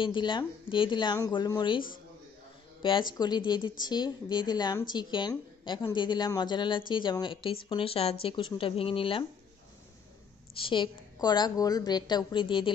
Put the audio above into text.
দিয়ে দিলাম গোলমরিচ, পেঁয়াজ কলি দিয়ে দিচ্ছি, দিয়ে দিলাম চিকেন। এখন দিয়ে দিলাম মজারেলা চিজ এবং একটা স্পুনের সাহায্যে কুসুমটা ভেঙে নিলাম। শেপ করা গোল ব্রেডটা উপরে দিয়ে দিলাম।